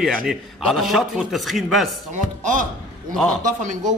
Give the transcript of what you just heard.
يعني على الشطف والتسخين بس. طماطم ومتنضفه من جوه.